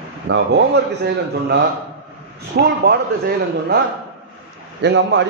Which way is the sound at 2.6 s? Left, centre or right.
Right.